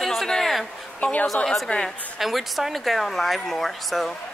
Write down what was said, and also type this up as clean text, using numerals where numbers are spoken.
Instagram. Follow us on Instagram. And we're starting to get on live more, so.